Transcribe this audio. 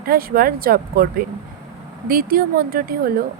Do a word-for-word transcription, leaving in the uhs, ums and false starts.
আঠাশ বার জপ করবেন। দ্বিতীয় মন্ত্রটি হলো।